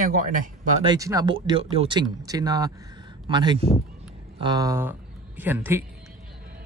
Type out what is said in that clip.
Gọi này, và đây chính là bộ điều chỉnh trên màn hình hiển thị.